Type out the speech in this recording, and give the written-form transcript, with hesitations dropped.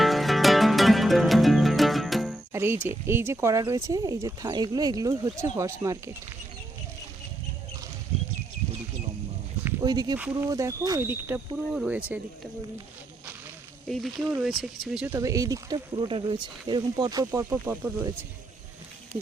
আর এই যে করা রয়েছে, এই যে এগুলো এগুলো হচ্ছে হর্স মার্কেট। ওইদিকে পুরো দেখো, ওই দিকটা পুরো রয়েছে, এদিকটা পর্যন্ত, এই দিকেও রয়েছে কিছু কিছু, তবে এই দিকটা পুরোটা রয়েছে, এরকম পরপর পরপর পরপর রয়েছে।